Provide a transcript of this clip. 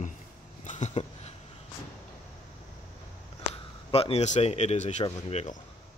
But needless to say, it is a sharp looking vehicle.